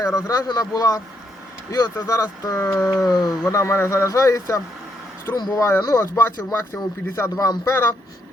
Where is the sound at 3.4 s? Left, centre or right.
Left.